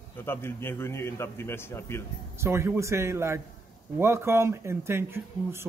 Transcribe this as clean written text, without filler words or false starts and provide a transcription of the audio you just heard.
Nou t ap di l byenveni e nou t ap di mèsi anpil. So he will say like, welcome and thank you so.